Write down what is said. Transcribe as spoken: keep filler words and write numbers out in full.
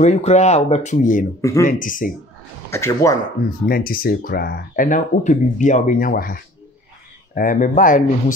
Kuro yi koraa a wobɛto yei no, na nte sei. Atwerɛboa no. Mm, na nte sei koraa. Ɛna wopɛ biribi a wobɛnya wɔ ha. Ɛɛ mebaeɛ no mehu.